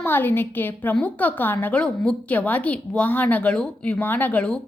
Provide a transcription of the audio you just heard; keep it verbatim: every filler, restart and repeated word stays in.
ಮಾಲಿನ್ಯಕ್ಕೆ ಪ್ರಮುಖ ಕಾರಣಗಳು ಮುಖ್ಯವಾಗಿ ವಾಹನಗಳು, ವಿಮಾನಗಳು.